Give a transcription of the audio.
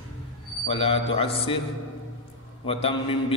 ولا تعسر وتمم.